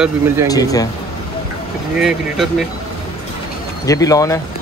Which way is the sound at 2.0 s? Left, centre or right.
Centre.